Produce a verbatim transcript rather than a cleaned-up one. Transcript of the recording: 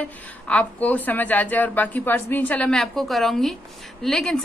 आपको समझ आ जाए और बाकी पार्ट्स भी इंशाल्लाह मैं आपको कराऊंगी। लेकिन।